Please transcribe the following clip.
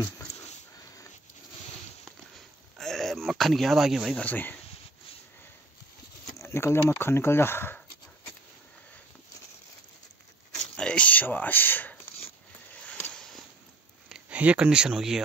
मक्खन की याद आ गई भाई घर से। निकल जा मक्खन, निकल जा। शाबाश। ये कंडीशन हो गई है।